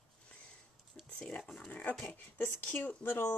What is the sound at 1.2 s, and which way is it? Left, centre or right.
Speech, centre.